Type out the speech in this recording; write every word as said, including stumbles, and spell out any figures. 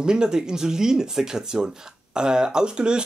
Verminderte Insulinsekretion, äh, ausgelöst.